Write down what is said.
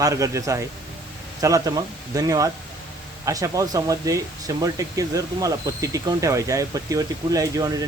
फार गरजेचं आहे. चला तर मग धन्यवाद. अशा पावसामध्ये 100% जर तुम्हाला पत्ती टिकवून ठेवायची आहे, पत्तीवरती कुठल्याही जीवाणू.